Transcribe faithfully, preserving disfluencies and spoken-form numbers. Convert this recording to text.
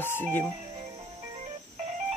Сидим.